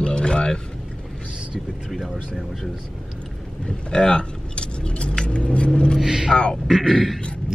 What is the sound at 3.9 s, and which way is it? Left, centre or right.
Speech, left.